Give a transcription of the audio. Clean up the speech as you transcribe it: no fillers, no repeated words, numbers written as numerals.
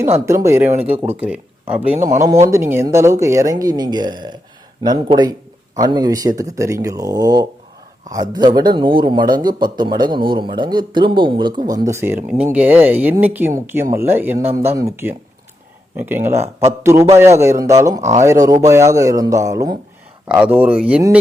நான் திரும்ப இறைவனுக்கு கொடுக்குறேன் அப்படின்னு மனமுவந்து நீங்கள் எந்த அளவுக்கு இறங்கி நீங்கள் நன்கொடை ஆன்மீக விஷயத்துக்கு தரீங்களோ அதை விட 100 மடங்கு, 10 மடங்கு, 100 மடங்கு திரும்ப உங்களுக்கு வந்து சேரும். நீங்கள் எண்ணிக்கை முக்கியம் அல்ல, எண்ணம் தான் முக்கியம். ஓகேங்களா? 10 ரூபாயாக இருந்தாலும் 1000 ரூபாயாக இருந்தாலும் அது ஒரு எண்ணிக்கை.